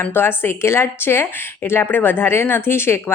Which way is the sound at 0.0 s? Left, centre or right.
Left.